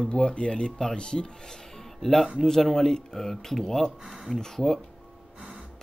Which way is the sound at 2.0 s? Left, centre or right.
Centre.